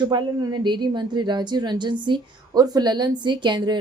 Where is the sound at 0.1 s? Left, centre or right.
Centre.